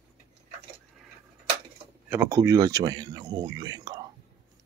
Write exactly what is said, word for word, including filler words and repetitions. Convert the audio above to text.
やっぱ首が一番ええね。おお、言えへんかな。